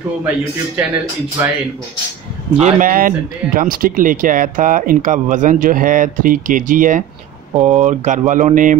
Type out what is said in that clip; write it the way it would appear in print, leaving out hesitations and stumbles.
My YouTube channel enjoy info. ये मैं drum stick लेके आया था, इनका वज़न जो है 3 kg है और घर वालों ने।